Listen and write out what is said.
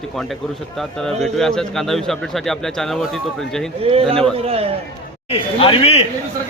Contact करू शकता. तर भेटूया अशाच कांदाविषयी अपडेटसाठी आपल्या चॅनलवरती. तोपर्यंत जय हिंद, धन्यवाद. आरवी.